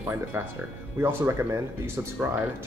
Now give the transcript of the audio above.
Find it faster. We also recommend that you subscribe.